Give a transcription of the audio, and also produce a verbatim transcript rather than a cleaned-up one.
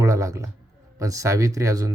लागला, पण सावित्री अजून.